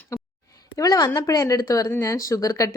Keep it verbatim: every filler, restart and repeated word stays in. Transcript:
ഇവള് വന്നപ്പോഴേ എന്റെ അടുത്ത് പറഞ്ഞ് ഞാൻ ഷുഗർ കട്ട്.